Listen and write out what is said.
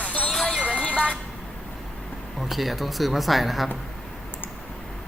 นี้เราอยู่กันที่บ้าน โอเคเอาตัวหนังสือมาใส่นะครับ